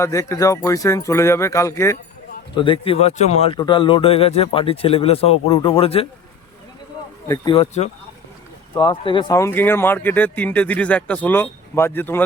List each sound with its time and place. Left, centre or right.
0.0 s speech: centre
7.3 s speech: centre